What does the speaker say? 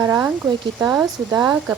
Sekarang kuih kita sudah ke.